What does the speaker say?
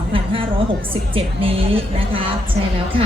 2567 นี้นะคะ ใช่แล้วค่ะ